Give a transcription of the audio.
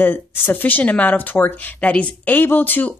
The sufficient amount of torque that is able to